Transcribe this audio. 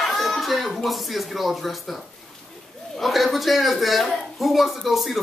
Okay, put your hands. Who wants to see us get all dressed up? Okay, put your hands down. Who wants to go see the